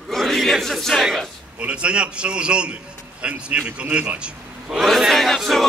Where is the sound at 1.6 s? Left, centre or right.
Right.